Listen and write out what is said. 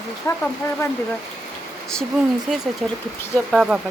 사방 팔반대가 지붕이 새서 저렇게 비져 봐봐봐.